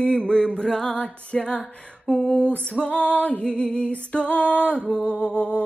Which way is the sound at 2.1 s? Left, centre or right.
Left.